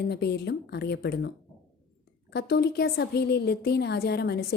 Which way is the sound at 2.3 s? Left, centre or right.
Left.